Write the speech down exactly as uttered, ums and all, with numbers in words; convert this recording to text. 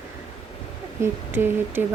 হেঁটে হেঁটে।